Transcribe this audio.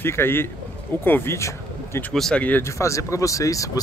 Fica aí o convite que a gente gostaria de fazer para vocês.